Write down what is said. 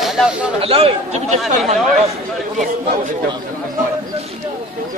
علاوي جيب.